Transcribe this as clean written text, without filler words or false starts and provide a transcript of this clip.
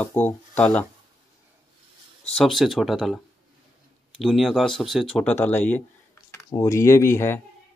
आपको ताला, सबसे छोटा ताला, दुनिया का सबसे छोटा ताला है ये। और ये भी है।